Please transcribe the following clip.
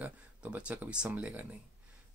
तो बच्चा कभी संभलेगा नहीं।